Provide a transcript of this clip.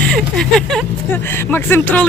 Максим тролить.